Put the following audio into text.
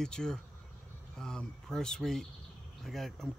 Future ProSuite. I'm